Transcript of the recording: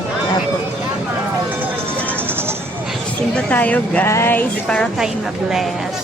Tapos, simba tayo, guys, para tayo ma-bless.